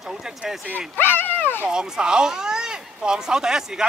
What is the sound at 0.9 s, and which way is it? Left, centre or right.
Speech, left.